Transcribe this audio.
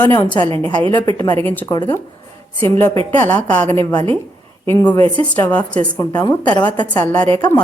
ఉంచాలండి, హైలో పెట్టి మరిగించకూడదు. సిమ్లో పెట్టి అలా కాగనివ్వాలి. ఇంగు వేసి స్టవ్ ఆఫ్ చేసుకుంటాము. తర్వాత చల్లారాక.